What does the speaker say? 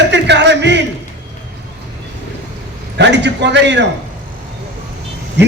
மீன் கடிச்சு கொதறிடும்.